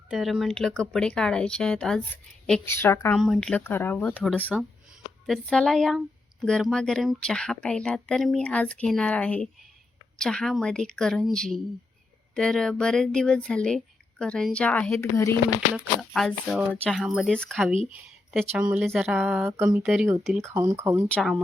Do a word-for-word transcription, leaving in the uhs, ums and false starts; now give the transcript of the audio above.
तर म्हटलं कपडे काढायचे आहेत आज, एक्स्ट्रा काम म्हटलं करावं थोडंसं. तर चला या गरमागरम चहा प्यायला. तर मी आज घेणार आहे चहामध्ये करंजी. तर बरेच दिवस झाले करंजा आहेत घरी, म्हटलं क आज चहामध्येच खावी, त्याच्यामुळे जरा कमी तरी होतील खाऊन खाऊन चहा.